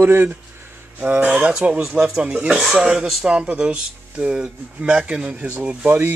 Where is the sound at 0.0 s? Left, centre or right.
Right.